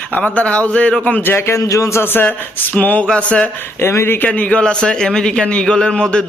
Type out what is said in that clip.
আমাদের হাউসে এরকম জ্যাক এন্ড জোন্স আছে, স্মোক আছে, আমেরিকান ইগল আছে। আমেরিকান ইগলের মধ্যে।